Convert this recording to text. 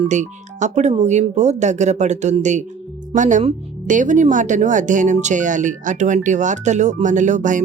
అప్పుడు ముగింపు దగ్గర పడుతుంది. మనం దేవుని మాటను అధ్యయనం చేయాలి. అటువంటి వార్తలు మనలో భయం.